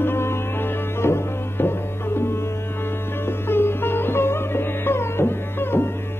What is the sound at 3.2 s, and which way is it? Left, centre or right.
Sitar, left.